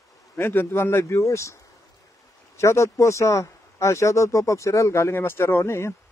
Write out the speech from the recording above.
Ayun, 21 live viewers. Shoutout po Pops Cyril, galing kay Master Ronnie. Ayan.